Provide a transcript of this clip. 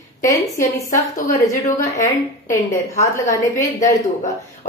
Tense यानी सख्त होगा, रिजिड होगा, एंड टेंडर, हाथ लगाने पे दर्द होगा।